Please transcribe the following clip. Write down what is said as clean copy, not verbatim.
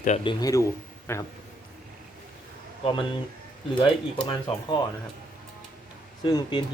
จะดึงให้ดูนะครับ ก็มันเหลืออีกประมาณ 2 ข้อนะครับ ซึ่งตีน